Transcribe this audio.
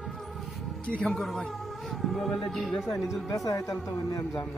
কি কাম করো ভাই? মোবাইলটা যদি বেচা নিজের বেচা হয় তাহলে তো নিয়ে আমি যাম।